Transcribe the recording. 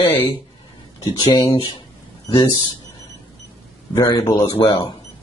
J to change this variable as well.